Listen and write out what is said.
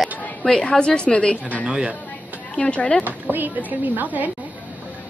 Wait, how's your smoothie? I don't know yet. You haven't tried it? Wait, it's gonna be melted.